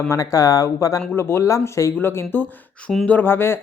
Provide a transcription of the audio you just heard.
মানে উপাদানগুলো বললাম সেইগুলো কিন্তু সুন্দরভাবে।